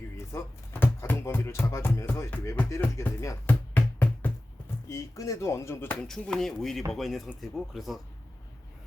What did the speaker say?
위해서 가동 범위를 잡아주면서 이렇게 웹을 때려주게 되면 이 끈에도 어느 정도 지금 충분히 오일이 먹어 있는 상태고, 그래서.